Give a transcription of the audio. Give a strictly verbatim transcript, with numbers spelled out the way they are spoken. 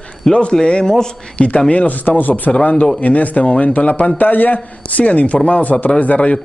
Los leemos y también los estamos observando en este momento en la pantalla. Sigan informados a través de Radio.